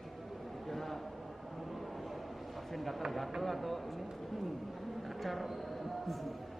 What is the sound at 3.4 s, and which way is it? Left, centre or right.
Speech, centre.